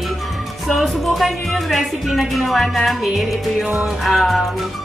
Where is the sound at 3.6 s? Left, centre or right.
Centre.